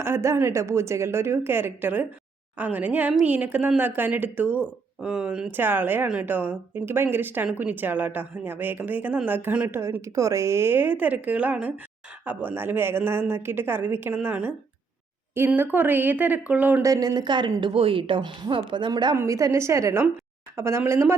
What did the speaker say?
അതാണ് കേട്ടോ പൂച്ചകളുടെ ഒരു ക്യാരക്ടർ. അങ്ങനെ ഞാൻ മീനൊക്കെ നന്നാക്കാനെടുത്തു. ചാളയാണ് കേട്ടോ, എനിക്ക് ഭയങ്കര ഇഷ്ടമാണ് കുനിച്ചാള കേട്ടോ. ഞാൻ വേഗം വേഗം നന്നാക്കാണ് കേട്ടോ, എനിക്ക് കുറേ തിരക്കുകളാണ്. അപ്പോൾ എന്നാലും വേഗം നന്നാക്കിയിട്ട് കറി വെക്കണം എന്നാണ്. ഇന്ന് കുറേ തിരക്കുള്ളതുകൊണ്ട് തന്നെ ഇന്ന് കറണ്ട് പോയി കേട്ടോ. അപ്പോൾ നമ്മുടെ അമ്മി തന്നെ ശരണം. അപ്പോൾ നമ്മളിന്ന്.